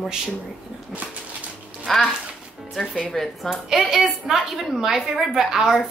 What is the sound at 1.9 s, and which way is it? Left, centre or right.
Speech, centre.